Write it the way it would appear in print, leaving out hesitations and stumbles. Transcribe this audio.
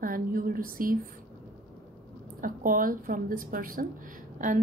And you will receive a call from this person, and